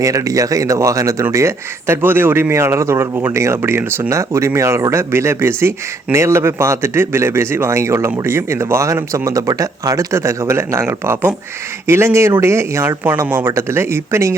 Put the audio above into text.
நேரடியாக இந்த வாகனத்தினுடைய தற்போதைய உரிமையாளரை தொடர்பு கொண்டீங்க அப்படின்னு சொன்னால் உரிமையாளரோட விலை பேசி நேரில் போய் பார்த்துட்டு விலை பேசி வாங்கி கொள்ள முடியும். இந்த வாகனம் சம்பந்தப்பட்ட அடுத்த தகவலை நாங்கள் பார்ப்போம். இலங்கையினுடைய யாழ்ப்பாணம் மாவட்டத்தில் இப்போ நீங்கள்